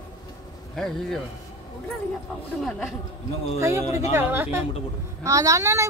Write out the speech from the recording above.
இன்னும் கையை பிடிக்கிட்டாங்களா? முட்டை போட்டு. அது அண்ணனை.